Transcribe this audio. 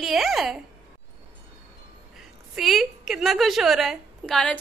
लिए। सी कितना खुश हो रहा है गाना।